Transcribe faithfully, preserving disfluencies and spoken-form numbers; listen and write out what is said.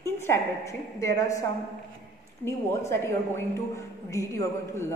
In standard three, there are some new words that you are going to read, you are going to learn.